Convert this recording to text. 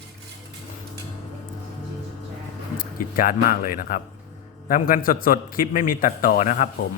จิตจาดมากเลยนะครับ ทำกันสดๆ คลิปไม่มีตัดต่อนะครับผม